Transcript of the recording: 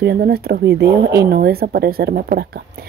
Viendo nuestros videos y no desaparecerme por acá.